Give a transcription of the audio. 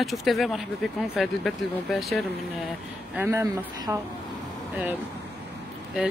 شوف تيفي، مرحبا بكم في هذا البث المباشر من امام مصحة.